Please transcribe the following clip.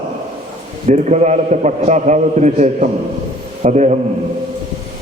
ദീർഘകാലത്തെ പക്ഷാഘാതത്തിന് ശേഷം അദ്ദേഹം.